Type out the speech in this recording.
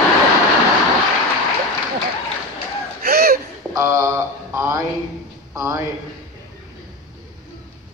I.